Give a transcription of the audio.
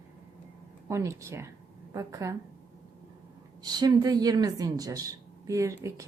12. Bakın. Şimdi 20 zincir. 1, 2,